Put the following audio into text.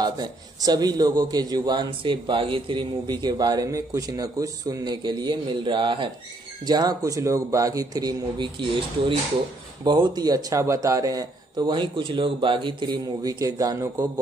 हैं। सभी लोगों के जुबान से बागी 3 मूवी के बारे में कुछ न कुछ सुनने के लिए मिल रहा है। जहां कुछ लोग बागी 3 मूवी की स्टोरी को बहुत ही अच्छा बता रहे हैं, तो वहीं कुछ लोग बागी 3 मूवी के गानों को।